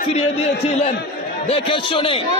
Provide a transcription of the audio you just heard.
ফিরিয়ে দিয়েছিলেন দেখে শুনে।